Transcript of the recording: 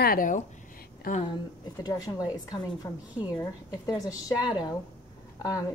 Shadow, if the direction of light is coming from here, if there's a shadow, it